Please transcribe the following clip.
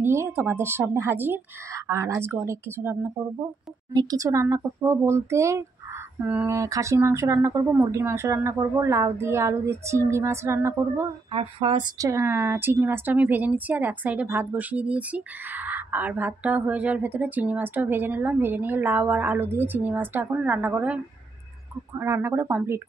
নিয়ে তোমাদের সামনে হাজির। আর আজকে অনেক কিছু রান্না করব। অনেক কিছু রান্না করব বলতে খাসির মাংস রান্না করব, মুরগির মাংস রান্না করব, লাউ দিয়ে আলু দিয়ে চিংড়ি মাছ রান্না করব। আর ফার্স্ট চিংড়ি মাছটা আমি ভেজে নিচ্ছি, আর এক সাইডে ভাত বসিয়ে দিয়েছি। আর ভাতটা হয়ে যাওয়ার ভেতরে চিংড়ি মাছটাও ভেজে নিলাম। ভেজে নিয়ে লাউ আর আলু দিয়ে চিংড়ি মাছটা এখন রান্না করে কমপ্লিট।